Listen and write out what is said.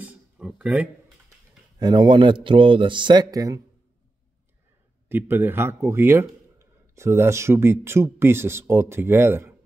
Okay, and I want to throw the second tip of the hackle here, so that should be two pieces altogether.